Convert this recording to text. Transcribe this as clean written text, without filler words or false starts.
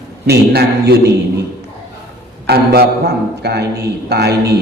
นี่นั่งอยู่นี่นี่ อันว่าความกายนี่ตายนี่